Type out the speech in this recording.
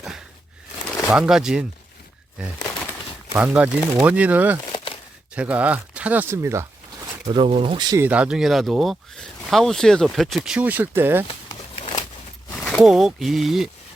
망가진 원인을 제가 찾았습니다. 여러분 혹시 나중에라도 하우스에서 배추 키우실 때 꼭 이